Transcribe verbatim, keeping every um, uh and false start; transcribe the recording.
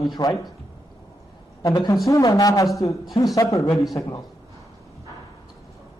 Each write. And the consumer now has to, two separate ready signals.